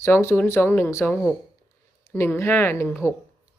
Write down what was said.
20 21 26 15 16